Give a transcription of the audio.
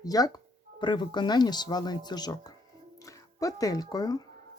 Як при виконанні шва ланцюжок. Петелькою.